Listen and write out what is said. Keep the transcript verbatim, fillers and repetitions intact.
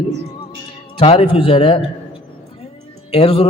Tarif üzere Erzurum.